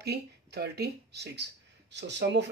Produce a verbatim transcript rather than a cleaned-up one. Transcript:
की thirty six. So sum of.